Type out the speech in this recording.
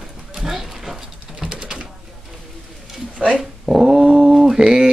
See? Oh, hey.